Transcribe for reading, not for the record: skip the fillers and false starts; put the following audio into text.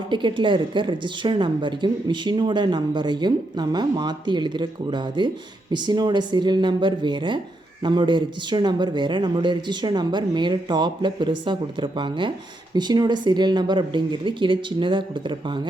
டிக்கெட்டில் இருக்க ரெஜிஸ்டர் நம்பரையும் மிஷினோட நம்பரையும் நம்ம மாற்றி எழுதிடக்கூடாது. மிஷினோட சீரியல் நம்பர் வேறு, நம்மளுடைய ரெஜிஸ்டர் நம்பர் வேறு. நம்மளுடைய ரெஜிஸ்டர் நம்பர் மேலே டாப்பில் பெருசாக கொடுத்துருப்பாங்க. மிஷினோட சீரியல் நம்பர் அப்படிங்கிறது கீழே சின்னதாக கொடுத்துருப்பாங்க.